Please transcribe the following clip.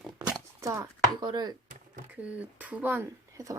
진짜 이거를 두 번 해서.